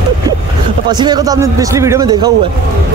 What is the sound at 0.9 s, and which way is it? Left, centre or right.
A man's voice, centre.